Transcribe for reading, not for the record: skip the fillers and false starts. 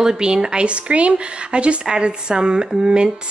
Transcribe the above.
Bean ice cream. I just added some mint.